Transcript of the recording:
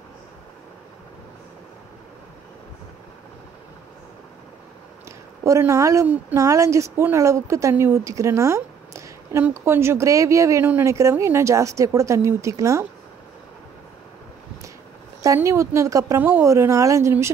ஒரு 4-5 ஸ்பூன் அளவுக்கு தண்ணி ஊற்றிக்கிறேன்னா, நமக்கு கொஞ்சம் கிரேவியாக வேணும்னு நினைக்கிறவங்க இன்னும் ஜாஸ்தியாக கூட தண்ணி ஊற்றிக்கலாம். தண்ணி ஊற்றினதுக்கப்புறமா ஒரு 4-5 நிமிஷம்.